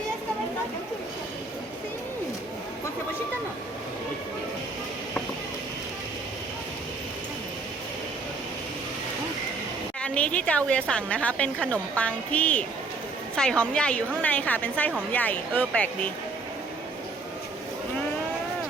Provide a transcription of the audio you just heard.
Con cebollita no. อันนี้ที่จาเวียสั่งนะคะ เป็นขนมปังที่ ใส่หอมใหญ่อยู่ข้างในค่ะ เป็นไส้หอมใหญ่ เออแปลกดี